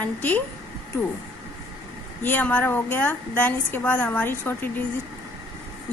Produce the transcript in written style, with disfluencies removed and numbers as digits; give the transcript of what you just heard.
22, ये हमारा हो गया। Then इसके बाद हमारी छोटी डिजिट।